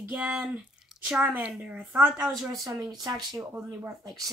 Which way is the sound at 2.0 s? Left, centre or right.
Centre.